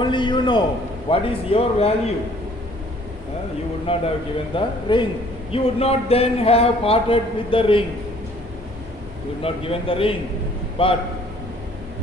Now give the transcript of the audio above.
Only you know what is your value. You would not have given the ring. You would not then have parted with the ring. You would not given the ring. But